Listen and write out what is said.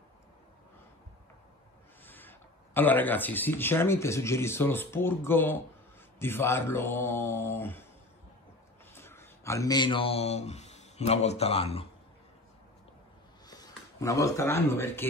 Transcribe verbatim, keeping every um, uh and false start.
Allora ragazzi, sinceramente suggerisco lo spurgo di farlo almeno una volta l'anno. Una volta l'anno perché